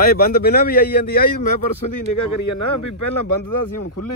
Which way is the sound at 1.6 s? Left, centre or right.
Left.